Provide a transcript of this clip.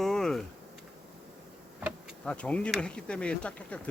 다 정리를 했기 때문에 짝짝짝.